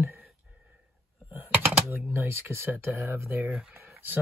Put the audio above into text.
It's a really nice cassette to have there.